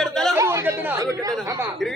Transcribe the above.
அது ஒரு கட்டணம். ஆமா.